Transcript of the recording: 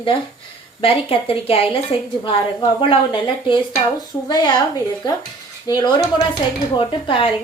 இந்த வரி கத்திரிக்காயில் செஞ்சு பாருங்க, அவ்வளவு நல்ல டேஸ்ட்டாகவும் சுவையாகவும் இருக்கும். நீங்கள் ஒரு முறை செஞ்சு போட்டு பாருங்க.